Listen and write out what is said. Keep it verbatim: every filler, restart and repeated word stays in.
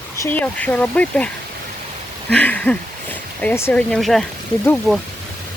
Ще є що робити. А я сьогодні вже йду, бо.